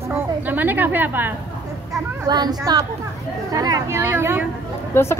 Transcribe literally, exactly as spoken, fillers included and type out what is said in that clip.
Namanya kafe apa? One Stop. Sana, yo yo yo. Terus.